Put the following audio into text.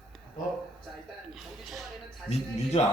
자, 일단 경기 초반에는 민주.